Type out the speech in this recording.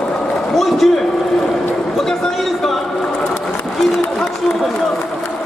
もう一球、お客さんいいですか？いいですか？拍手をお願いします。